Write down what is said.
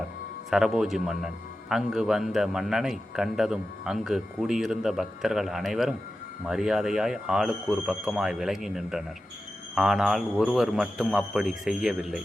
சரபோஜி மன்னன். அங்கு வந்த மன்னனை கண்டதும் அங்கு கூடியிருந்த பக்தர்கள் அனைவரும் மரியாதையாய் ஆளுக்கு ஒரு பக்கமாய் விலகி நின்றனர். ஆனால் ஒருவர் மட்டும் அப்படி செய்யவில்லை.